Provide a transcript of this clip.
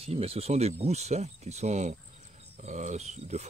Mais ce sont des gousses, hein, qui sont de